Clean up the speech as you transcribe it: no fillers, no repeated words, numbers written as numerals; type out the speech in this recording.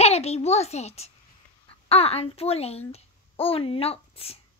Better be worth it. Oh, I'm falling. Or not.